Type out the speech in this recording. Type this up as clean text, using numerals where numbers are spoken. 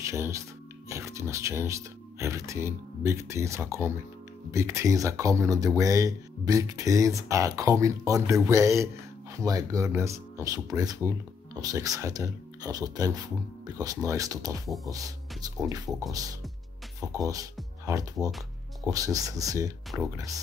Changed. Everything has changed. Everything. Big things are coming. Big things are coming on the way. Big things are coming on the way. Oh my goodness. I'm so grateful. I'm so excited. I'm so thankful because now it's total focus. It's only focus. Focus, hard work, consistency, progress.